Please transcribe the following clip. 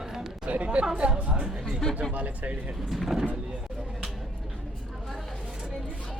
కొంచెం వాళ్ళకి సైడ్.